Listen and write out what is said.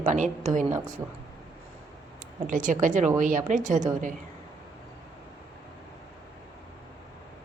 પાણી ધોઈ નાખશું, એટલે જે કચરો હોય એ આપણે જતો રહે.